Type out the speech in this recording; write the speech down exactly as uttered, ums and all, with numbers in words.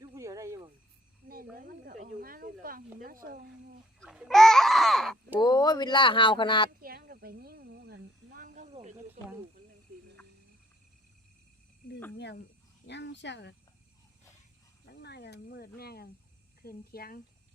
อยู่ผู้เดียวได้อยู่บ่ ในแล้วมันก็ออกมาลูกกล่องเห็นมาส่ง โอ้ยวิลล่าหาวขนาด เถียงกับไปยิงหมูกันนอนก็โลกก็เถียง ดื่มยำย่ำเช้า ลักน้อยกันมืดแน่กันคืนเที่ยง